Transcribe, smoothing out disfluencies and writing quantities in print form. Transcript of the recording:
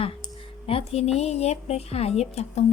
แล้วทีนี้เย็บเลยค่ะ เย็บจากตรง